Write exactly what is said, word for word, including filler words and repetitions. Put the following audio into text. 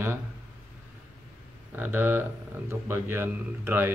Ada untuk bagian dry.